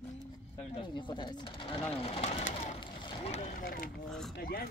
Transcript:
خود هست. الان.